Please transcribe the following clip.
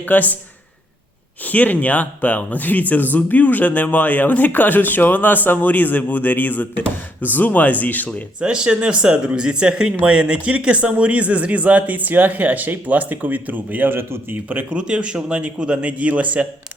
Якась херня, певно. Дивіться, зубів вже немає, а вони кажуть, що вона саморізи буде різати. З ума зійшли. Це ще не все, друзі. Ця хрінь має не тільки саморізи зрізати і цвяхи, а ще й пластикові труби. Я вже тут її прикрутив, щоб вона нікуди не ділася.